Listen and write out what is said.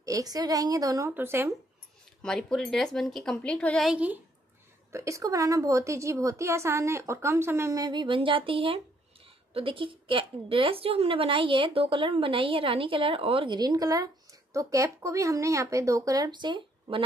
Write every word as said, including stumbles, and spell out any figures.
एक से हो जाएंगे दोनों, तो सेम हमारी पूरी ड्रेस बन के कंप्लीट हो जाएगी। तो इसको बनाना बहुत ही जी बहुत ही आसान है और कम समय में भी बन जाती है। तो देखिए ड्रेस जो हमने बनाई है दो कलर में बनाई है, रानी कलर और ग्रीन कलर। तो कैप को भी हमने यहाँ पे दो कलर से बना।